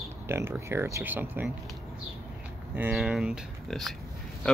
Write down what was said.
Denver carrots or something. And this.